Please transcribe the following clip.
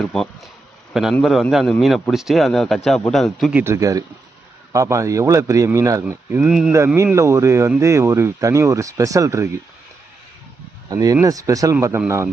இருப்போம். இப்போ நண்பர் வந்து அந்த மீனை பிடிச்சிட்டு அந்த கச்சா போட்டு அதை தூக்கிட்டு இருக்காரு. பார்ப்போம் அது எவ்வளோ பெரிய மீனாக இருக்குன்னு. இந்த மீனில் ஒரு தனி ஒரு ஸ்பெஷல் இருக்குது. அந்த என்ன ஸ்பெஷல்னு பார்த்தோம்னா.